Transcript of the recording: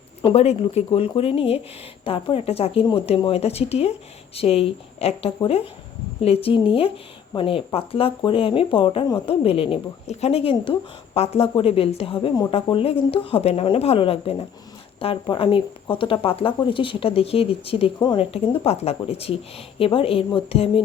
এবার এগুলোকে গোল করে নিয়ে তারপর একটা চাকির মধ্যে ময়দা ছিটিয়ে সেই একটা করে লেচি নিয়ে মানে পাতলা করে আমি পরোটার মতো বেলে নেব। এখানে কিন্তু পাতলা করে বেলতে হবে, মোটা করলে কিন্তু হবে না, মানে ভালো লাগবে না। তারপর আমি কতটা পাতলা করেছি সেটা দেখিয়ে দিচ্ছি। দেখুন অনেকটা কিন্তু পাতলা করেছি। এবার এর মধ্যে আমি